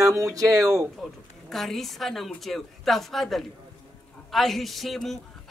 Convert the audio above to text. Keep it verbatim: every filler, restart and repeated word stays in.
Na mucheo. Karisa na mucheo. Tafadhali aheshimu.